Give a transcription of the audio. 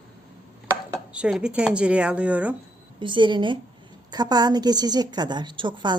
Şöyle bir tencereye alıyorum. Üzerini kapağını geçecek kadar, çok fazla.